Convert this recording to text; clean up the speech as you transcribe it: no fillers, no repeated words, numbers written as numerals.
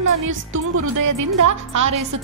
News ತುಂಬು ಹೃದಯದಿಂದ ಹಾರೈಸುತ್ತದೆ.